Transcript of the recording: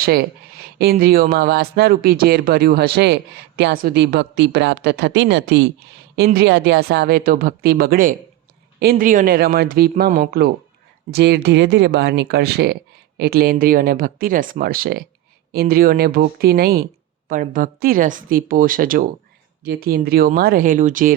ઇન્દ્રિયોમાં વાસનારૂપી ઝેર ભર્યું હશે ત્યાં સુધી ભક્તિ પ્રાપ્ત થતી નથી. ઇન્દ્રિયાધ્યાસ આવે તો ભક્તિ બગડે. ઇન્દ્રિયોને રમણ દ્વીપમાં મોકલો, ઝેર ધીરે ધીરે બહાર નીકળશે એટલે ઇન્દ્રિયોને ભક્તિરસ મળશે. ઇન્દ્રિયોને ભોગથી નહીં પણ ભક્તિરસથી પોષજો, જેથી ઇન્દ્રિયોમાં રહેલું ઝેર.